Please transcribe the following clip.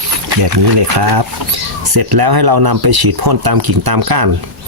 แบบนี้เลยครับ เสร็จแล้วให้เรานำไปฉีดพ่นตามกิ่งตามก้าน